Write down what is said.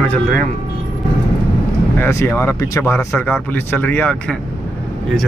में चल रहे हैं हम, ऐसी हमारा पीछे भारत सरकार पुलिस चल रही है, आगे ये।